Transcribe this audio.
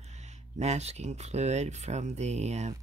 Masking fluid from the